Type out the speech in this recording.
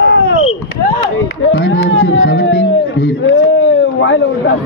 Point MCM 17-8.